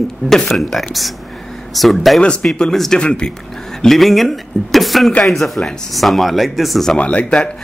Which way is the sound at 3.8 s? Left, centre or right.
Centre.